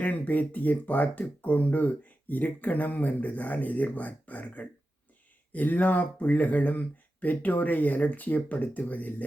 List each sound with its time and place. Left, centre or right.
0.0 s speech: left